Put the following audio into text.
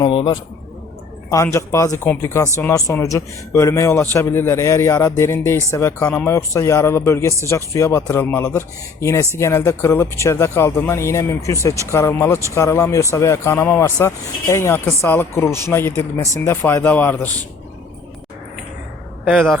Olurlar. Ancak bazı komplikasyonlar sonucu ölüme yol açabilirler. Eğer yara derin değilse ve kanama yoksa yaralı bölge sıcak suya batırılmalıdır. İğnesi genelde kırılıp içeride kaldığından iğne mümkünse çıkarılmalı. Çıkarılamıyorsa veya kanama varsa en yakın sağlık kuruluşuna gidilmesinde fayda vardır. Evet.